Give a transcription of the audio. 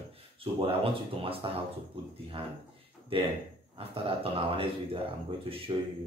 So but I want you to master how to put the hand. Then after that, on our next video, I'm going to show you.